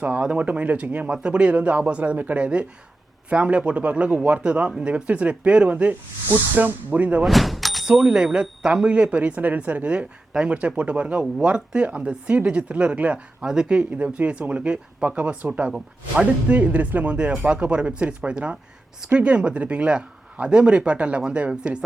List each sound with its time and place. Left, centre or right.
0.2 s speech: centre
7.2 s door: centre
7.9 s speech: centre